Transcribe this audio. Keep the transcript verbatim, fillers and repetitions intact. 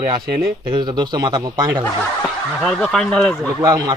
আসে এনে দেখে তো দোস্ত মাথা পানি ঢালেছে। মাথার উপর পানি ঢালেছে। লোকলা।